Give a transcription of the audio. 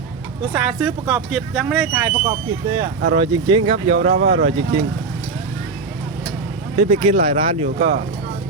อุตส่าห์ซื้อประกอบกิจยังไม่ได้ถ่ายประกอบกิจเลยอ่ะ อร่อยจริง ๆ ครับยอมรับว่าอร่อยจริง ๆ พี่ไปกินหลายร้านอยู่ก็